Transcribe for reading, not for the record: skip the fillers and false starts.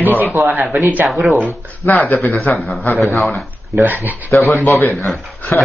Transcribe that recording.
ນີ້ຊິຂໍອາຫານປານີດຈາກພຸດທະອົງ. ໜ້າຈະເປັນຈັ່ງຊັ້ນຄັບ ຖ້າເປັນເຮົານະ. ໂດຍ. ແຕ່ເພິ່ນບໍ່ເປັນ.